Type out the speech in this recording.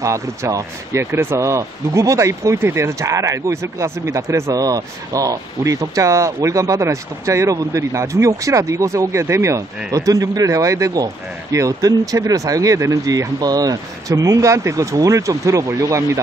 아, 그렇죠. 예, 그래서 누구보다 이 포인트에 대해서 잘 알고 있을 것 같습니다. 그래서 우리 독자, 월간 바다낚시 독자 여러분들이 나중에 혹시라도 이곳에 오게 되면 어떤 준비를 해와야 되고, 예, 어떤 채비를 사용해야 되는지 한번 전문가한테 그 조언을 좀 들어보려고 합니다.